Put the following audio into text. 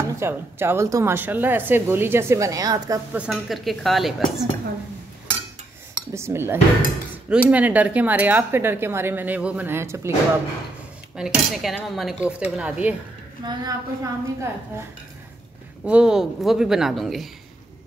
चावल चावल तो माशाल्लाह ऐसे गोली जैसे बने हैं, हाथ का पसंद करके खा ले बस। बिस्मिल्लाह। रोज मैंने डर के मारे, आपके डर के मारे मैंने वो बनाया चपली कबाब। मैंने किसने कहना मम्मा ने कोफ्ते बना दिए। मैंने आपको शाम में कहा था। वो भी बना दूंगी।